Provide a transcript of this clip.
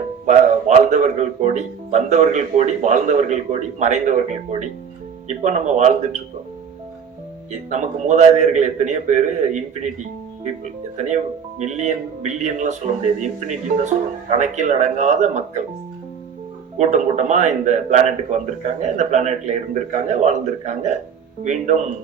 வாழ்ந்தவர்கள் கோடி, வந்தவர்கள் கோடி, வாழ்ந்தவர்கள் கோடி, மறைந்தவர்கள் கோடி. இப்போ நம்ம வாழ்ந்துட்டு இருக்கோம். நமக்கு மூதாதையர்கள் எத்தனையோ பேரு, இன்ஃபினிட்டி பீப்புள், எத்தனையோ மில்லியன் பில்லியன்லாம் சொல்ல முடியாது, இன்ஃபினிட்டின்னு தான் சொல்லணும். கணக்கில் அடங்காத மக்கள் கூட்டம் கூட்டமா இந்த பிளானட்டுக்கு வந்திருக்காங்க, இந்த பிளானட்ல இருந்திருக்காங்க, வாழ்ந்திருக்காங்க, மீண்டும்.